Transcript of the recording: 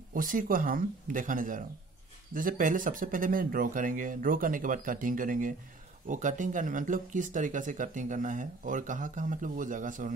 उसी को हम दिखाने जा रहा हूँ। जैसे पहले सबसे पहले मैं ड्रॉ करेंगे, ड्रॉ करने के बाद कटिंग करेंगे। वो कटिंग करने मतलब किस तरीका से कटिंग करना है और कहाँ कहाँ मतलब वो जगह छोड़ना।